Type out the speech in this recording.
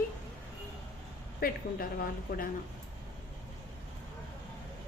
పెట్టుకుంటారు వాళ్ళు కూడా.